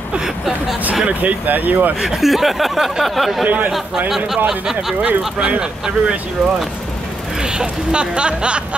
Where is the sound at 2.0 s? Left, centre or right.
Centre.